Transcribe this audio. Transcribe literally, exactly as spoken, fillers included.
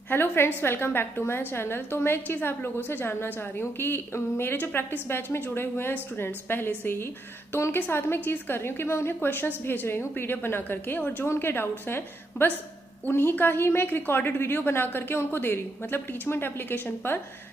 Hello friends, welcome back to my channel. तो मैं एक चीज़ आप लोगों से जानना चाह रही हूँ कि मेरे जो प्रैक्टिस बैच में जुड़े हुए हैं स्टूडेंट्स पहले से ही, तो उनके साथ मैं एक चीज़ कर रही हूँ कि मैं उन्हें क्वेश्चंस भेज रही हूँ पीडीएफ बना करके, और जो उनके डाउट्स हैं बस उन्हीं का ही मैं एक रिकॉर्डेड वीडियो बना करके उनको दे रही हूँ। मतलब टीचमिंट एप्लीकेशन पर।